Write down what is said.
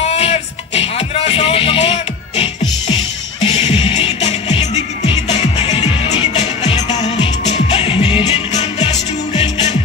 Andhra sound, come on. Made in Andhra student.